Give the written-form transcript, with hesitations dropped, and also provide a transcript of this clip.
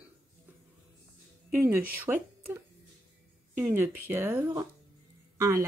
Une chouette, une pieuvre, un